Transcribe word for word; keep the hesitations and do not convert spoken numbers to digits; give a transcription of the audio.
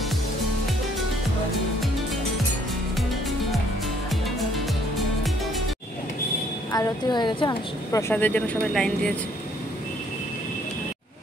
আরতি হয়ে গেছে, প্রসাদের জন্য সবাই লাইন দিয়েছে।